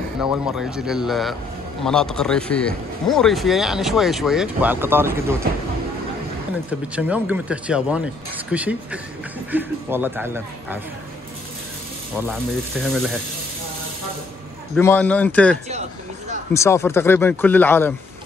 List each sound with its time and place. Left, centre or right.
0.2 s a man's voice: centre
7.0 s a man's voice: centre
12.2 s a man's voice: centre
14.8 s a man's voice: centre
16.5 s speech: centre